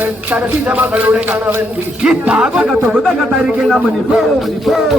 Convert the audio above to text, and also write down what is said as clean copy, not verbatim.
സരസിജ മകളുടെ കണവൻ. ഇത്താകക തുകുതക തരികിണ മുനി പോ മുനി പോ.